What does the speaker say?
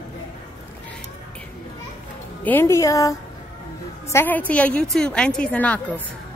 India, say hey to your YouTube aunties and uncles.